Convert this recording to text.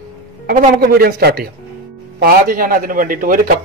അപ്പോൾ നമുക്ക് video start ചെയ്യാം. അപ്പോൾ ആദ്യം ഞാൻ അതിന് വേണ്ടിയിട്ട് ഒരു കപ്പ്